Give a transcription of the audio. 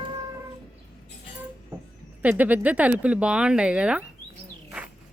పెద్ద పెద్ద తలుపులు బాగున్నాయి కదా.